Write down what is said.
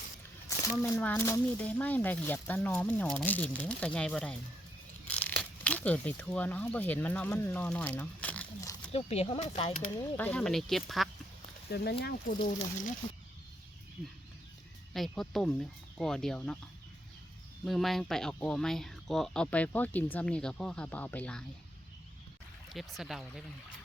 บ่แม่นหวานบ่มีเด้ไม้ได้เหยียบตะนอมันหย่อลงดินเด้มันก็ใหญ่บ่ได้เนาะ มันเกิดไปทั่วเนาะเราบ่เห็นมันเนาะมันนอน้อยเนาะ จุกปีเขามาสายตัวนี้ ไปให้มันได้เก็บผัก จนมันย่างกูดูเลยเห็นไหม ได้พอต้มอยู่ก่อเดียวเนาะ มือไม้ไปเอาก่อไม้ก็เอาไปพ่อกินซ้ำนี่กับพ่อค่ะบ่เอาไปหลาย เก็บสะเดาได้ไหม